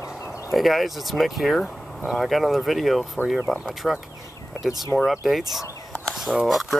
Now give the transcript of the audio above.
Hey guys, it's Mick here. I got another video for you about my truck. I did some more updates. So upgrade.